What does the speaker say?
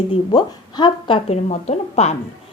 দিব হাফ কাপের মতন পানি।